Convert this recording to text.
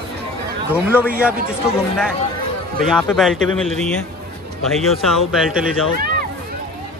घूम लो भैया अभी जिसको घूमना है। यहाँ पे बेल्ट भी मिल रही है, भैया से आओ बेल्ट ले जाओ।